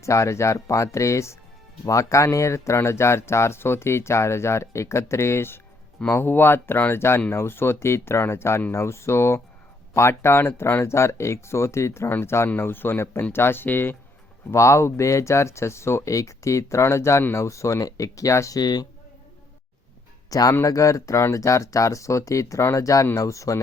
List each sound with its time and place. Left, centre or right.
0.0 s speech: left
14.5 s speech: left
18.6 s speech: left
20.3 s speech: left